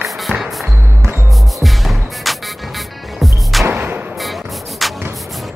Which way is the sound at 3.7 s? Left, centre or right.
Right.